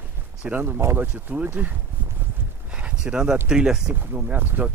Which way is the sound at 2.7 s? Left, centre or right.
Centre.